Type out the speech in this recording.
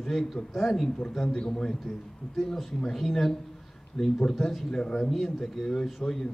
Proyecto tan importante como este, ustedes no se imaginan la importancia y la herramienta que es hoy en